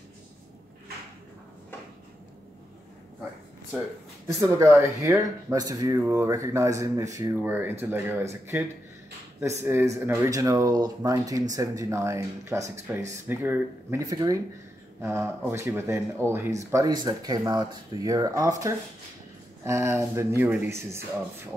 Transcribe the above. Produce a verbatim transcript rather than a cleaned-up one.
Right, so this little guy here, most of you will recognize him if you were into Lego as a kid. This is an original nineteen seventy-nine Classic Space minifigurine. Uh, obviously within all his buddies that came out the year after, and the new releases of